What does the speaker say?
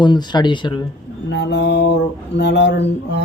Start చేశారు? నెల.